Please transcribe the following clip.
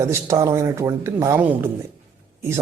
అధిష్టానమైనటువంటి నామం ఉంటుంది. ఈ.